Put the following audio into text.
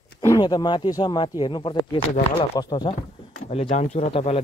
यता माथि छ, माथि हेर्नुपर्छ के छ जग्गा ल कस्तो छ। अहिले जान्छु र तपाईँलाई।